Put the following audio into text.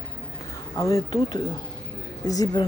Але тут зібрано.